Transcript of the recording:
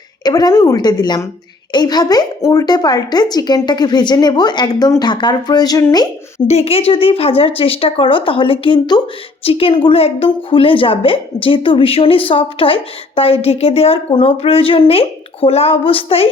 এবার আমি উল্টে দিলাম। এইভাবে উল্টে পাল্টে চিকেনটাকে ভেজে নেব, একদম ঢাকার প্রয়োজন নেই। ঢেকে যদি ভাজার চেষ্টা করো তাহলে কিন্তু চিকেনগুলো একদম খুলে যাবে, যেহেতু ভীষণই সফট হয় তাই ঢেকে দেওয়ার কোনো প্রয়োজন নেই। খোলা অবস্থায়।